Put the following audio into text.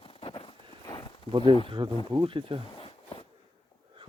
Подивимося, що там вийде.